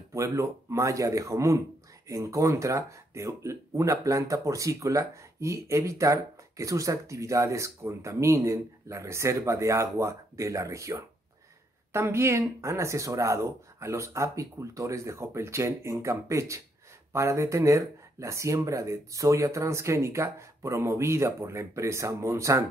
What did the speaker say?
Pueblo maya de Homún en contra de una planta porcícola y evitar que sus actividades contaminen la reserva de agua de la región. También han asesorado a los apicultores de Hopelchén en Campeche para detener la siembra de soya transgénica promovida por la empresa Monsanto.